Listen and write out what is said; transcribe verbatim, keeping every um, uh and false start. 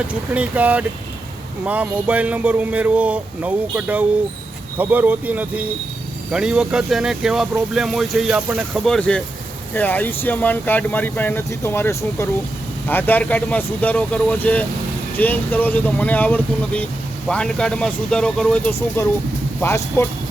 ચૂંટણી કાર્ડમાં mobile number ઉમેરવો, નવું કઢાવવું, ખબર હોતી નથી. ઘણી વખત એને કેવા પ્રોબ્લેમ હોય છે એ આપણને ખબર છે કે આયુષ્યમાન કાર્ડ મારી પાસે નથી તો મારે શું કરવું? આધાર કાર્ડમાં સુધારો કરવો છે, ચેન્જ કરવો છે તો મને આવડતું નથી. પાન કાર્ડમાં સુધારો કરવો હોય તો શું કરવું? પાસપોર્ટ.